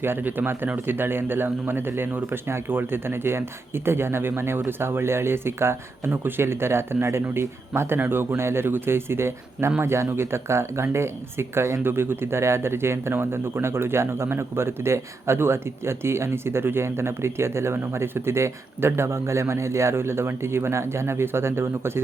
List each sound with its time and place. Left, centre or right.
0.0 s a man's voice: right